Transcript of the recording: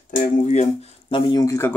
Tak jak mówiłem, na minimum kilka